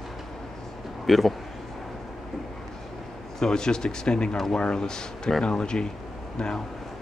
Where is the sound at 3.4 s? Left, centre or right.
Centre.